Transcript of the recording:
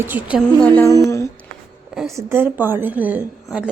சிற்றம்பலம். சித்தர் பாடல்கள்.